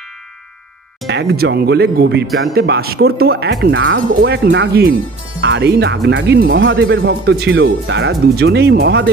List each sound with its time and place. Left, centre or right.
1.0 s speech: right